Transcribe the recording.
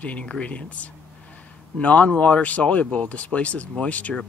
Ingredients. Non-water soluble, displaces moisture.